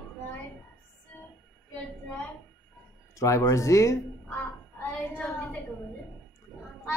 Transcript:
Drives your drive. Drivers. 아, 저 밑에 거 뭐지?